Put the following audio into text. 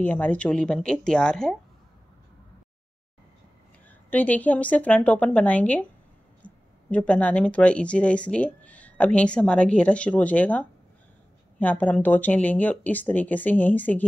ये हमारी चोली बनके तैयार है। तो ये देखिए हम इसे फ्रंट ओपन बनाएंगे, जो पहनाने में थोड़ा इजी रहे इसलिए। अब यहीं से हमारा घेरा शुरू हो जाएगा। यहाँ पर हम 2 चेन लेंगे और इस तरीके से यहीं से।